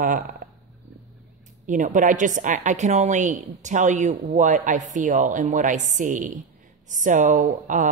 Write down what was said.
You know, but I can only tell you what I feel and what I see. So,